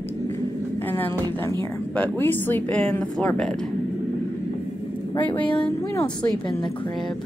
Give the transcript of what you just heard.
And then leave them here. But we sleep in the floor bed. Right, Waylon? We don't sleep in the crib.